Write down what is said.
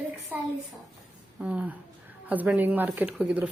ಹ್ಞೂ, ಹಸ್ಬೆಂಡ್ ಹಿಂಗೆ ಮಾರ್ಕೆಟ್ಗೆ ಹೋಗಿದ್ರು.